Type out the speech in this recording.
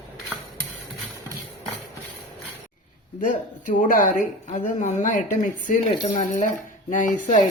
ഇത് ചൂടാറി അത് നന്നായിട്ട് മിക്സിയിലിട്ട് നല്ല നൈസായിട്ട്.